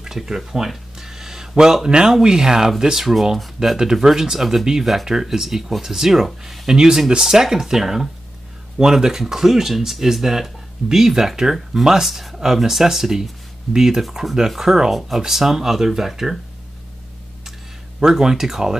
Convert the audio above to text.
Particular point. Well, now we have this rule that the divergence of the B vector is equal to 0. And using the second theorem, one of the conclusions is that B vector must, of necessity, be the curl of some other vector. We're going to call